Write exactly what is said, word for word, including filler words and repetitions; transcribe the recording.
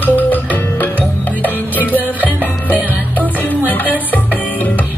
On me dit tu dois vraiment faire attention à ta santé.